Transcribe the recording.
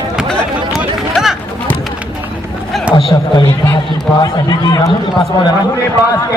अशरफ का एक बेहतरीन पास अभी भी राहुल के पास बॉल है, राहुल ने पास किया।